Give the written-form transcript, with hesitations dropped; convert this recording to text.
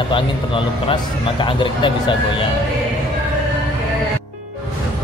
Atau angin terlalu keras, maka anggrek kita bisa goyang.